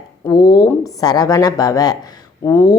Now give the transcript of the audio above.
ஓம் சரவண பவ.